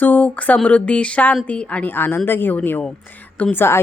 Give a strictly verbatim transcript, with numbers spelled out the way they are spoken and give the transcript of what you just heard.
सुख, समृद्धी, शांती आणि आनंद घेऊन येवो. तुमचं.